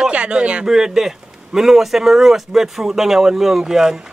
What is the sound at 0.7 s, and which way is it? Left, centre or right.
Speech, centre.